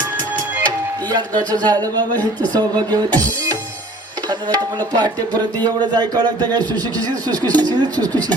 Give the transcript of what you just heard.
एकदाच झालं बाबा, हे तर सौभाग्यवती. आणि आता मला पहाटेपर्यंत एवढंच ऐकावं लागतं काय? सुशिक्षित, सुशिक्षित, सुशिक्षित.